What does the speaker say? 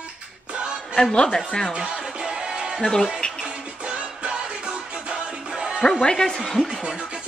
I love that sound. That little... Bro, what are you guys so hungry for?